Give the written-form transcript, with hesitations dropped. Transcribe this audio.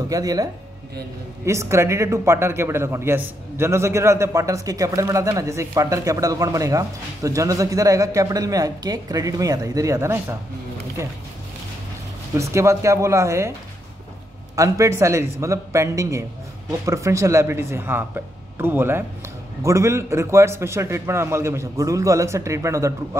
क्या दिया है? Is credited to partner capital account. Yes, general reserve किधर डालते हैं? पार्टनर्स के कैपिटल में डालते हैं ना। जैसे एक partner capital account बनेगा तो जनरल रिजर्व किधर आएगा? कैपिटल में आके क्रेडिट में ही आता है, इधर ही आता है ना ऐसा, ठीक है। फिर उसके बाद क्या बोला है? अनपेड सैलरीज मतलब पेंडिंग है, वो प्रेफरेंशियल लायबिलिटीज है, हाँ ट्रू बोला है। Goodwill required special treatment amalgamation, goodwill को अलग से ट्रीटमेंट होता है।